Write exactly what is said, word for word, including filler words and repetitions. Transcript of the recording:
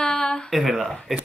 Es verdad.